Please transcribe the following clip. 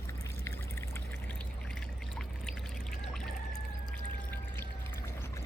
(no speech)